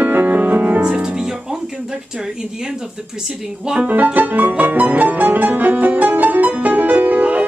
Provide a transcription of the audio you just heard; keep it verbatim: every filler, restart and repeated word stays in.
You have to be your own conductor in the end of the preceding one, two, one, two, one, two, one.